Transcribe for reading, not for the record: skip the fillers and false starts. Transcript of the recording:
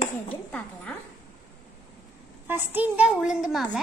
செய்யுதுன்னு பார்க்கலாம். ஃபஸ்ட்டு இந்த உளுந்து மாவை.